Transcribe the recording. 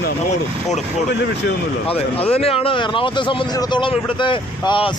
ഓടും ഓടും. വലിയ വിഷയമൊന്നുമില്ല. അതെ, അത് തന്നെയാണ് എറണാകുളത്തെ സംബന്ധിച്ചിടത്തോളം ഇവിടുത്തെ.